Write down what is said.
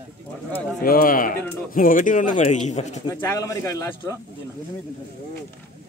1-2 పడేది ఫస్ట్. చాగలమర్రి కాడ లాస్ట్.